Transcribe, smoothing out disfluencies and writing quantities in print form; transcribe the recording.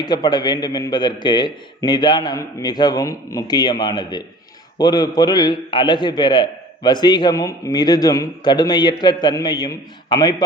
அமைக்கப்பட வேண்டும் என்பதற்கு நிதானம் மிகவும் முக்கியமானது. ஒரு பொருள் அழகு பெற வசீகமும் மிருதும் கடுமையற்ற தன்மையும் அமைப்பாக.